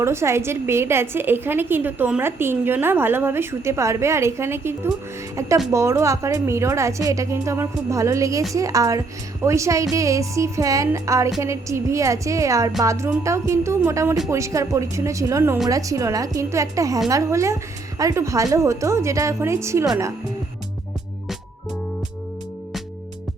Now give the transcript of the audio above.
বড় সাইজের বেড আছে, এখানে কিন্তু তোমরা তিনজনা ভালোভাবে শুতে পারবে। আর এখানে কিন্তু একটা বড় আকারের মিরর আছে, এটা কিন্তু আমার খুব ভালো লেগেছে। আর ওই সাইডে এসি, ফ্যান, আর এখানে টিভি আছে। আর বাথরুমটাও কিন্তু মোটামুটি পরিষ্কার পরিচ্ছন্ন ছিল, নোংরা ছিল না। কিন্তু একটা হ্যাঙ্গার হলে আর একটু ভালো হতো, যেটা ওখানে ছিল না।